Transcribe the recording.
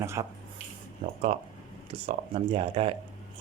นะครับ เราก็ทดสอบน้ำยาได้